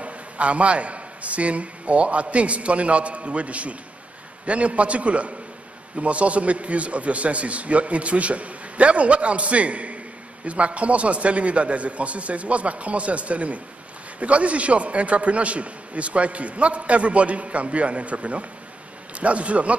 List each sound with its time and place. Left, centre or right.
0.0 s a man's voice: right